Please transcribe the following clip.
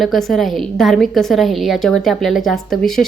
कसं राहील, धार्मिक कसं राहील याच्यावरती आपल्याला जास्त विशेष.